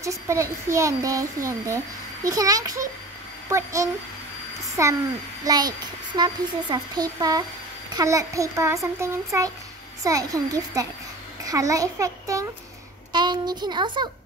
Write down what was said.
Just put it here and there, here and there. You can actually put in some like small pieces of paper, colored paper or something inside, so it can give that color effect thing. And you can also